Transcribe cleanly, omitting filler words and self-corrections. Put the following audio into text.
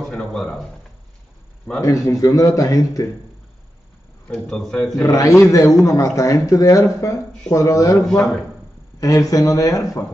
Seno cuadrado. ¿Vale? En función de la tangente. Entonces, raíz de 1 más tangente de alfa, cuadrado de alfa, es el seno de alfa.